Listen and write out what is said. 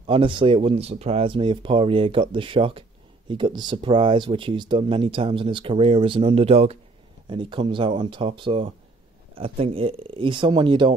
Honestly, it wouldn't surprise me if Poirer got the shock. He got the surprise, which he's done many times in his career as an underdog, and he comes out on top. So I think he's someone you don't